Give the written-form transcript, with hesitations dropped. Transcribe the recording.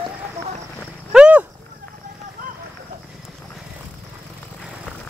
Woo!